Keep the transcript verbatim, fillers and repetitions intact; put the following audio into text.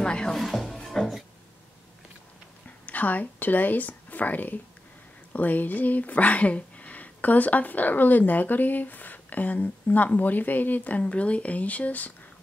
My home. Hi, today is Friday. Lazy Friday. 'Cause I feel really negative and not motivated and really anxious.